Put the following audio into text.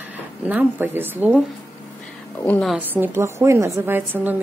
Нам повезло. У нас неплохой, называется номер.